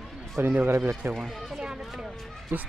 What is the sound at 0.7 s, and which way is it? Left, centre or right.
Speech, right.